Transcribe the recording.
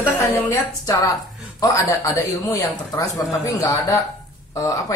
Kita hanya melihat secara oh ada ilmu yang tertransfer, tapi nggak ada apa.